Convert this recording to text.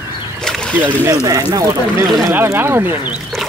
அப்படி மேவுண்ணே. வேலை வேண்டியது.